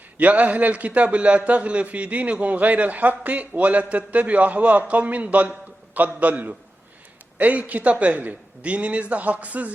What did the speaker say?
Ya ehlel kitab la taglu fi dinikum gayrel hakki ve la tettebi'u ahva kavmin kad dallu. Ey kitap ehli, dininizde haksız